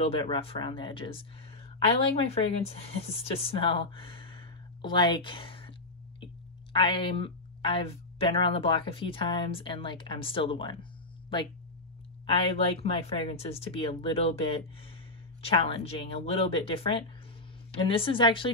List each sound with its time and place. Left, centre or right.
0.0 s a woman's voice: left